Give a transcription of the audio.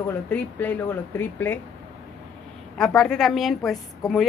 Luego lo triple y luego lo triple. Aparte también, pues, como